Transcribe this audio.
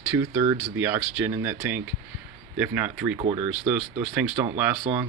2/3 of the oxygen in that tank, if not 3/4. Those tanks don't last long.